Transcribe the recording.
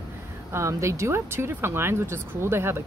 They do have two different lines, which is cool. They have a